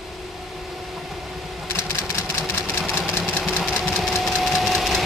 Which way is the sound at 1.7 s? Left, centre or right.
Left.